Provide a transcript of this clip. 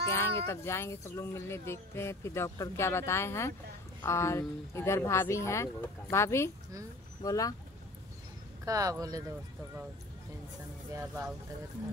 आएंगे तब जाएंगे सब लोग मिलने, देखते हैं फिर डॉक्टर क्या बताए हैं। और इधर भाभी हैं, भाभी बोला। का बोले दोस्तों, बहुत टेंशन हो गया, बाबू तबीयत।